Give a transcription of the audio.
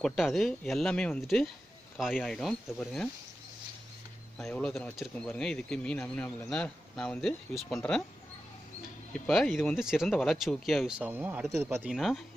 கொட்டாது, எல்லாமே வந்துட்டு காயாயிடும். இதை பாருங்கள், நான் எவ்வளோ தூரம் வச்சுருக்கேன் பாருங்கள். இதுக்கு மீன் அமினோ அமிலம் தான் நான் வந்து யூஸ் பண்ணுறேன். இப்போ இது வந்து சிறந்த வளர்ச்சி ஊக்கியாக யூஸ் ஆகும். அடுத்தது பார்த்தீங்கன்னா